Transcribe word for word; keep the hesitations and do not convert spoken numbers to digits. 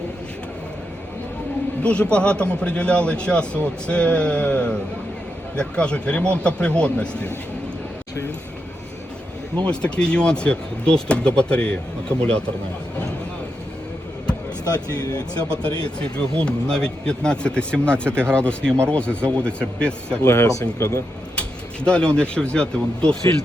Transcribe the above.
Дуже багато ми приділяли часу, це, як кажуть, ремонтопригодності. Ну, ось такий нюанс, як доступ до батареї акумуляторної. Кстати, ця батарея, цей двигун навіть п'ятнадцяти-сімнадцяти градусні морози заводиться без всяких Легесенько, да? Далі, он, якщо взяти, он доступ.